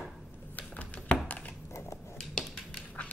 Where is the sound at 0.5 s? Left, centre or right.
Left.